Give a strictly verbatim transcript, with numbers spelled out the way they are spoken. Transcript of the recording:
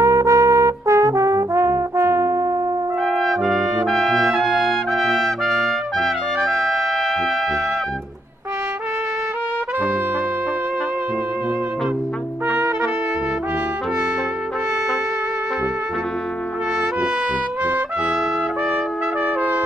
(no speech)